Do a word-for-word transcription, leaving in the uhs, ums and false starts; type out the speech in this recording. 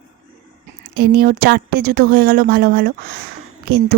এ নিয়ে ওর চারটে জুতো হয়ে গেল ভালো ভালো, কিন্তু।